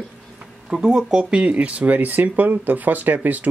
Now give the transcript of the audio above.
To do a copy, it's very simple. The first step is to